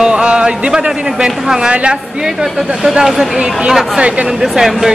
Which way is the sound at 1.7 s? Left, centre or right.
Right.